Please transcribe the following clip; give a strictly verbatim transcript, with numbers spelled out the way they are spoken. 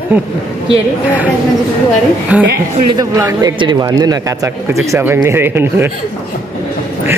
के अरे उसले त भ्लग एकचोटि भन्नु न, काचक कुचुक सबै मेरै हुनु।